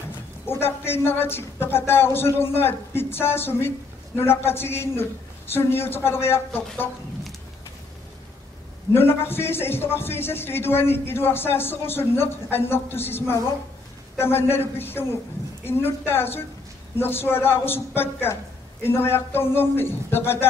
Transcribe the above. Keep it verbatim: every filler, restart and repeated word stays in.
Утаққиннаратик пеқатаарусулернерат питсаасумик нунаққатигииннут суниутеқалериартортоқ нунақарфииса иллоқарфиисаллу илуани илуарсаассерусуннеқ аннертусисмаво таманналу пиллугу иннуттаасут нерсуалаарусуппакка инериарторнерми пеқатаа.